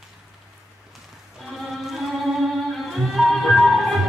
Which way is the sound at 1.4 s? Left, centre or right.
Centre.